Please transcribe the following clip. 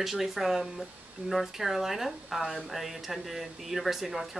Originally from North Carolina. I attended the University of North